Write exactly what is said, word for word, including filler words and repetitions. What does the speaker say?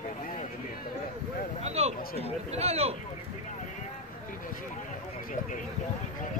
Aldo, esperalo.